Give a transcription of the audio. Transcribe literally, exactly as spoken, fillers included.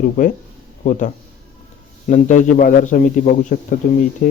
रुपये होता. नंतरची बाजार समिती बघू शकता तुम्ही इथे.